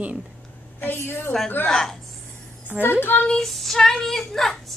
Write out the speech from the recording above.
Hey you, Said girl. less. Really? Suck on these Chinese nuts.